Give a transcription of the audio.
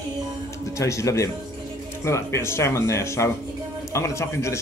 The taste is lovely. Look at that bit of salmon there. So I'm going to tuck into this.